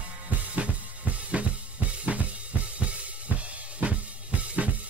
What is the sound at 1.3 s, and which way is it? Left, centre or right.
Drum kit, right.